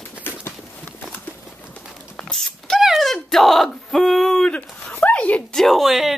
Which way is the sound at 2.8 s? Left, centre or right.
Centre.